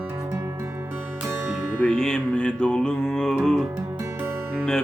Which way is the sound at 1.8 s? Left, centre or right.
Centre.